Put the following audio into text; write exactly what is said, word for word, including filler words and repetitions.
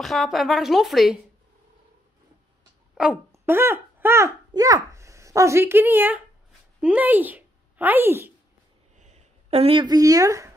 Gapen. En waar is Lovely? Oh, ha, ha, ja. Dan zie ik je niet, hè? Nee. Hi. En wie hebben we hier?